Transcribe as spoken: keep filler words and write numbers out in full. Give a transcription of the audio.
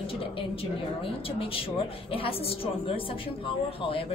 To the engineering to make sure it has a stronger suction power. However,